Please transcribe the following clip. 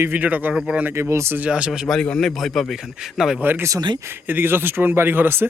এই ভিডিওটা করার পর অনেকে বলছে যে আশেপাশে বাড়িঘর নেই, ভয় পাবে এখানে। না ভাই, ভয়ের কিছু নাই, এদিকে যথেষ্ট পরিমাণ বাড়িঘর আছে।